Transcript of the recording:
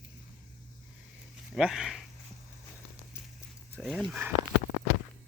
Diba? So ayan.